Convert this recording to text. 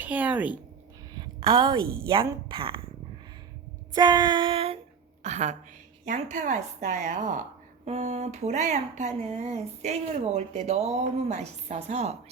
Pairing. 어이, 양파. 짠! 아, 양파 왔어요. 보라 양파는 생으로 먹을 때 너무 맛있어서.